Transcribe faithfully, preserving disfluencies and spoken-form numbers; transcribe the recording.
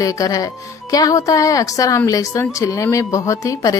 लेकर है। क्या होता है, अक्सर हम लहसुन छिलने में बहुत ही परेशान।